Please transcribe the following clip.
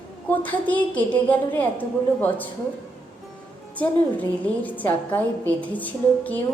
কোথা দিয়ে কেটে গেল রে এতগুলো বছর, যেন রেলের চাকায় বেঁধেছিল কেউ।